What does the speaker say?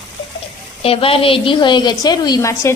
এবার রেডি হয়ে গেছে রুই মাছের।